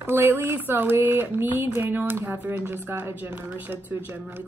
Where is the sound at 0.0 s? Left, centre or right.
Right.